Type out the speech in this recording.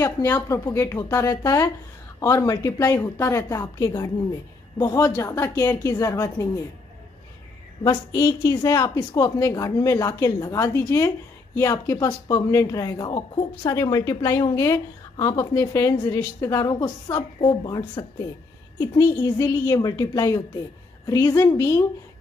अपने आप प्रोपोगेट होता रहता है और मल्टीप्लाई होता रहता है आपके गार्डन में। बहुत ज़्यादा केयर की ज़रूरत नहीं है। बस एक चीज़ है, आप इसको अपने गार्डन में ला के लगा दीजिए, ये आपके पास परमानेंट रहेगा और खूब सारे मल्टीप्लाई होंगे। आप अपने फ्रेंड्स, रिश्तेदारों को सबको बांट सकते हैं। इतनी ईजीली ये मल्टीप्लाई होते हैं। Reason being